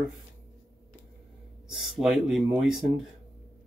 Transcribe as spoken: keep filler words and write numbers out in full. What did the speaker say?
Slightly moistened.